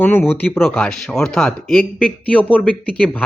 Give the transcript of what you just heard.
অনুভূতি প্রকাশ, অর্থাৎ এক ব্যক্তি অপর ব্যক্তিকে।